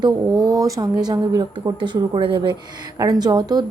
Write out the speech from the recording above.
তো ও সঙ্গে সঙ্গে বিরক্ত করতে শুরু করে দেবে, কারণ যত।